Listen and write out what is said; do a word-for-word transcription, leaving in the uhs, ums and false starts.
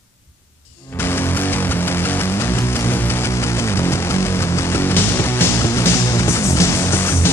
(no speech)